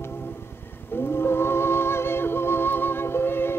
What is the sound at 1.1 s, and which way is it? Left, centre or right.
Music, left.